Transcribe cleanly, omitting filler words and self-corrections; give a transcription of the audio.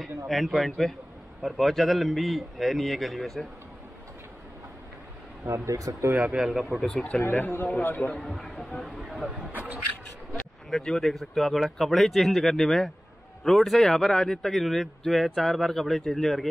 And point पे, और बहुत ज़्यादा लंबी है नहीं है गली वैसे। आप देख सकते हो यहाँ पे हल्का फोटोशूट चल रहा है टूरिस्ट का। पंकज जी को देख सकते हो आप, थोड़ा कपड़े ही चेंज करने में, रोड से यहाँ पर आने तक इन्होंने जो है 4 बार कपड़े चेंज करके।